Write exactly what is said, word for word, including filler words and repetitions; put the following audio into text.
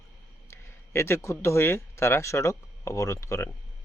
এতে ক্ষুব্ধ হয়ে তারা সড়ক অবরোধ করেন।